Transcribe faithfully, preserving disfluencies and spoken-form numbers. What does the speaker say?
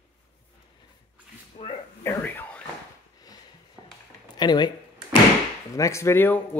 There we go. Anyway, the next video.